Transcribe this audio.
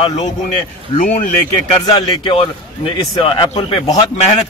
लोगों ने लोन लेके, कर्जा लेके और इस एप्पल पे बहुत मेहनत।